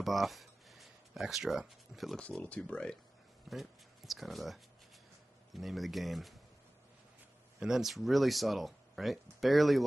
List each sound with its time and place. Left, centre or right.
0.0 s a sound: centre
2.4 s speech: centre
3.4 s speech: centre
7.6 s speech: centre